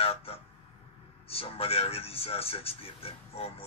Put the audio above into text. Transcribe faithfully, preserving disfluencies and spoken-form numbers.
After somebody release her sex tape them almost.